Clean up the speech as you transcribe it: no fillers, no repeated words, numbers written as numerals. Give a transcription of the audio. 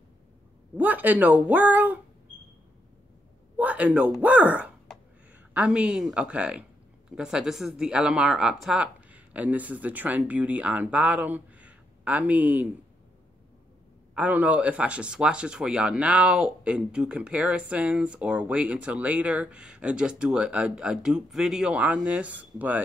What in the world? What in the world? I mean, okay. Like I said, this is the Alamar up top, and this is the Trend Beauty on bottom. I mean, I don't know if I should swatch this for y'all now and do comparisons or wait until later and just do a dupe video on this. But